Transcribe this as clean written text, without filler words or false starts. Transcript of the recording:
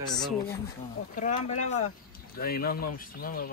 Helal olsun sana. Oturan bile var. Ben inanmamıştım ama.